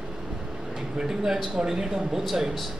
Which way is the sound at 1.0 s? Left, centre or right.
Centre.